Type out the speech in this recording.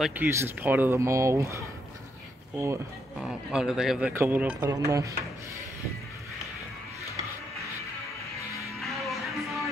Like use this part of the mall. Or why do they have that covered up? I don't know.